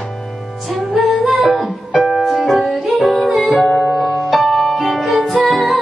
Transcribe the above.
창문을 두드리는 깨끗한.